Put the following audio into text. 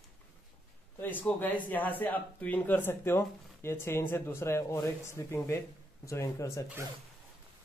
तो इसको गाइस यहाँ से आप ट्विन कर सकते हो, ये चेन से दूसरा और एक sleeping bag join कर सकते हो।